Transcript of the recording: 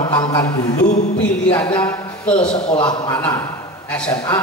Matangkan dulu pilihannya ke sekolah mana, SMA.